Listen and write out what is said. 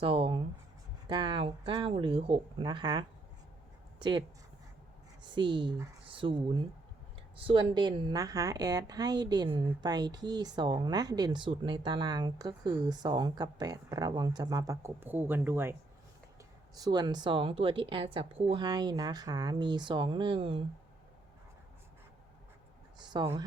2 9 9 หรือ 6 นะคะ 7 4 0 ส่วนเด่นนะคะ แอดให้เด่นไปที่ 2 นะ เด่นสุดในตารางก็คือ 2 กับ 8 ระวังจะมาประกบคู่กันด้วย ส่วน 2 ตัวที่แอดจับคู่ให้นะคะ มี 2 1 2